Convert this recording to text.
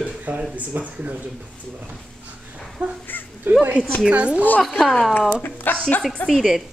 Look at you. Wow. She succeeded.